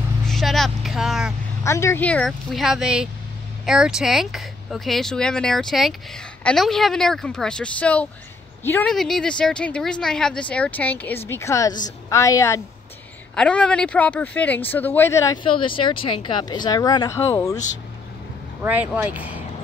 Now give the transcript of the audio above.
Shut up, car. Under here, we have a air tank. Okay, so we have an air tank, and then we have an air compressor. So you don't even need this air tank. The reason I have this air tank is because I don't have any proper fittings. So the way that I fill this air tank up is I run a hose, right, like